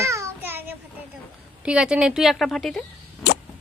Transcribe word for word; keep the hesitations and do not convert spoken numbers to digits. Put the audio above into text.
ওকে আগে ফাটিয়ে দেবো। ঠিক আছে, নে, তুই একটা ফাটিয়ে দে।